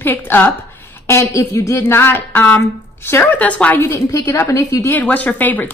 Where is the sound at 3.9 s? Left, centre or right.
Left.